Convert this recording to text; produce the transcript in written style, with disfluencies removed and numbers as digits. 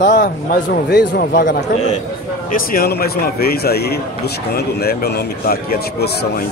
Mais uma vez uma vaga na Câmara? Esse ano, mais uma vez, aí, buscando, né? Meu nome está aqui à disposição ainda.